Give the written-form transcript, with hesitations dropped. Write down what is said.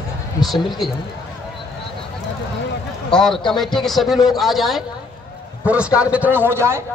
मुझसे मिल के जाऊं। और कमेटी के सभी लोग आ जाएं, पुरस्कार वितरण हो जाए।